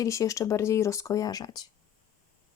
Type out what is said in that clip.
Się jeszcze bardziej rozkojarzać.